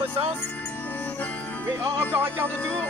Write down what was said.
Sens. Oui, encore un quart de tour.